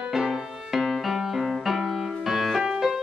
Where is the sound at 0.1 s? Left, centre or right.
Centre.